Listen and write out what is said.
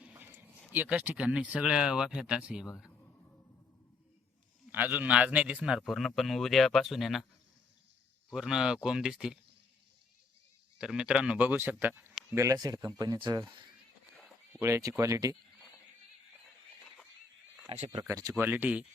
एकाच ठिकाणी नाही, सगळ्या वाफ्यात असे आहे बघा. अजून आज नाही दिसणार पूर्ण, पण उद्यापासून आहे ना पूर्ण कोंब दिसतील. तर मित्रांनो, बघू शकता बेलासेड कंपनीचं उळ्याची क्वालिटी, अशा प्रकारची क्वालिटी.